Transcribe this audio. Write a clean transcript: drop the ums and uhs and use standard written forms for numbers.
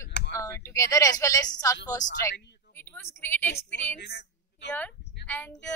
Together as well as it's our first trek. It was great experience here and.